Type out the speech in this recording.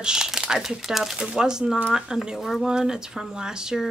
I picked up. It was not a newer one. It's from last year.